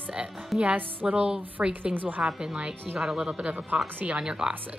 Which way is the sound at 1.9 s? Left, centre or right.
Right.